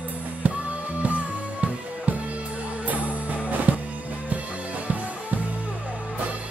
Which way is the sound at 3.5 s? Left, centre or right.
Right.